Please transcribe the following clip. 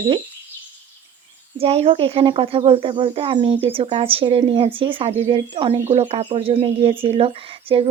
যাই হোক, এখানে কথা বলতে বলতে আমি কিছু কাজ সেরে নিয়েছি। সাদিদের অনেকগুলো কাপড় জমে গিয়েছিল, সেগুলো।